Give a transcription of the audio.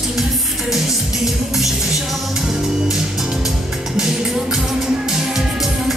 Efter.